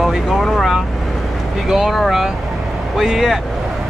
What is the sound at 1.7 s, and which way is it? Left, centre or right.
Speech, centre.